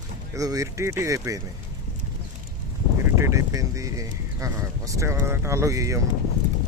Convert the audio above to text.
ఏదో ఇరిటేటివ్ అయిపోయింది, ఇరిటేట్ అయిపోయింది. ఫస్ట్ ఏమన్నదంటే అలో చేయం.